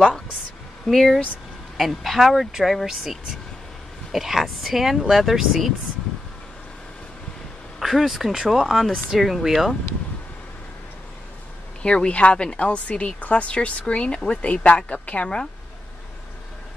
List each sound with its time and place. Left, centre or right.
0.8 s speech: centre
7.8 s speech: centre
11.8 s speech: centre